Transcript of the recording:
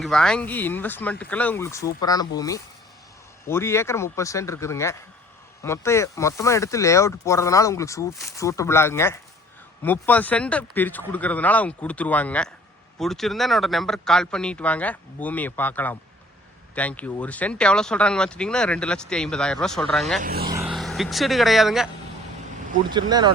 வாங்கி இன்வெஸ்ட்மெண்ட்டுக்கெல்லாம் உங்களுக்கு சூப்பரான பூமி. 1 ஏக்கர் 30 சென்ட் இருக்குதுங்க. மொத்தமாக எடுத்து லே அவுட் போடுறதுனால உங்களுக்கு சூட்டபிள் ஆகுங்க. 30 சென்ட் பிரித்து கொடுக்கறதுனால அவங்க கொடுத்துருவாங்க. பிடிச்சிருந்தா என்னோடய நம்பருக்கு கால் பண்ணிட்டு வாங்க, பூமியை பார்க்கலாம். Thank you. ஒரு சென்ட் எவ்வளோ சொல்கிறாங்கன்னு பார்த்துட்டிங்கன்னா 2,50,000 ரூபா சொல்கிறாங்க. ஃபிக்ஸடு கிடையாதுங்க. பிடிச்சிருந்தா என்னோட.